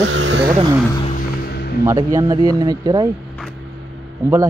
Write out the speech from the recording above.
එතකොට මේ මට කියන්න තියෙන්නේ මෙච්චරයි. උඹලා.